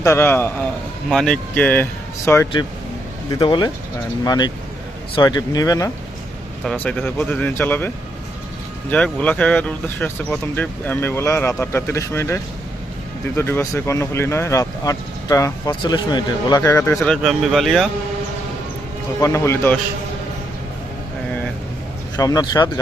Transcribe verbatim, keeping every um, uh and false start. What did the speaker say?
তারা মানিককে ছয় ট্রিপ দিতে বলে, মানিক ছয় ট্রিপ নিবে না, তারা চাইতেছে প্রতিদিন চালাবে। যাই হোক, ভোলা খেয়াঘাটের উদ্দেশ্যে আসছে প্রথম ট্রিপ এমবি ভোলা রাত আটটা তিরিশ মিনিটে। দ্বিতীয় ট্রিপ আসছে কর্ণফুলী নয় রাত আটটা পাঁচচল্লিশ মিনিটে। ভোলা খেয়াঘাট থেকে ছেড়ে আসবে এমবি বালিয়া, কর্ণফুলী দশ, সোমনাথ সাত।